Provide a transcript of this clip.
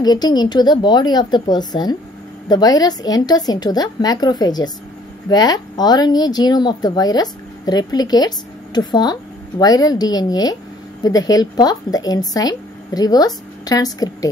Getting into the body of the person, the virus enters into the macrophages, where RNA genome of the virus replicates to form viral DNA with the help of the enzyme reverse transcriptase.